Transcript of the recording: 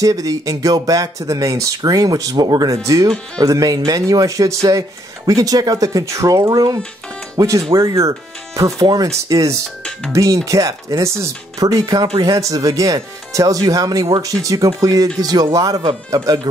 And go back to the main screen, which is what we're going to do, or the main menu, I should say. We can check out the control room, which is where your performance is being kept. And this is pretty comprehensive. Again, tells you how many worksheets you completed, gives you a lot of a